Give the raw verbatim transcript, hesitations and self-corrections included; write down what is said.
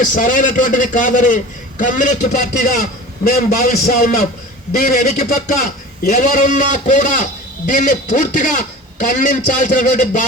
సరైనటువంటిది కాదని కమ్యూనిస్ట్ పార్టీగా మేము భావిస్తా ఉన్నాం. దీని వెనక పక్క ఎవరున్నా కూడా దీన్ని పూర్తిగా ఖండించాల్సినటువంటి.